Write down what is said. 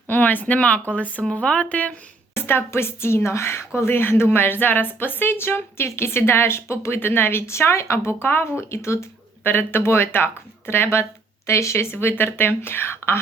Ось, нема коли сумувати. Ось так постійно, коли думаєш, зараз посиджу, тільки сідаєш попити навіть чай або каву, і тут перед тобою так, треба те щось витерти.